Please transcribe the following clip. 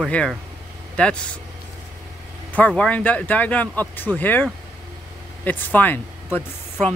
Here, that's per wiring diagram up to here, it's fine, but from